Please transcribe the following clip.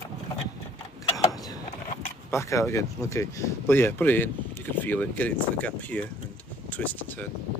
God. Back out again, okay. But yeah, put it in, you can feel it, get it into the gap here and twist and turn.